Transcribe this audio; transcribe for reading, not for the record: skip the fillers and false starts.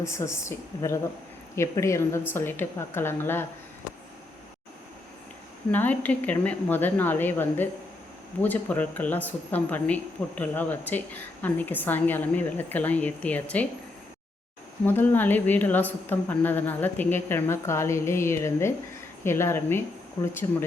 சஷ்டி விரதம் எப்படி இருந்ததுன்னு சொல்லிட்டு பார்க்கலாங்களா? ஞாயிற்றுக்கிழமை முதல் நாளே வந்து பூஜை பொருட்கள்லாம் சுத்தம் பண்ணி பொட்டெல்லாம் வச்சு அன்றைக்கி சாயங்காலமே விளக்கெல்லாம் ஏற்றியாச்சு. முதல் நாளே வீடெல்லாம் சுத்தம் பண்ணதுனால திங்கட்கிழமை காலையிலே எழுந்து எல்லாருமே குளித்து.